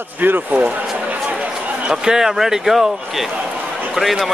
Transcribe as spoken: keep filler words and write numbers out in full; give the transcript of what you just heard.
That's beautiful. Okay, I'm ready to go. Окей. Украина.